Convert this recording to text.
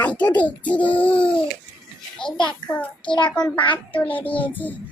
তাই তো দেখছি রে। এই দেখো কিরকম বাঁধ তুলে দিয়েছি।